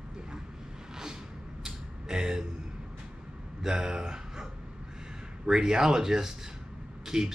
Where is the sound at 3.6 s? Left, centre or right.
Centre.